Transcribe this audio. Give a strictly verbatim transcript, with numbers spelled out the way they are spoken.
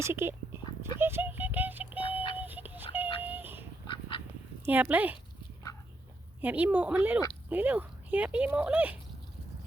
ชิกิ ชิกิชิกิชิกิชิกิชิกิ แหบเลย แหบอีโมมันเลยลูกเร็วๆแหบอีโมเลย